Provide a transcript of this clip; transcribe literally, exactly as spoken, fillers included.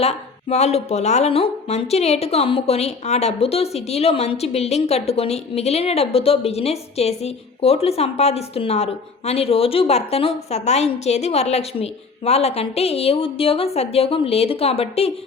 వాళ్ళు పొలాలను మంచి రేటుకు అమ్ముకొని ఆ డబ్బుతో సిటీలో మంచి బిల్డింగ్ కట్టుకొని మిగిలిన డబ్బుతో బిజినెస్ చేసి కోట్లు సంపాదిస్తున్నారు అని రోజూ భర్తను సతాయించేది వరలక్ష్మి. వాళ్ళకంటే ఏ ఉద్యోగం సద్యోగం లేదు కాబట్టి.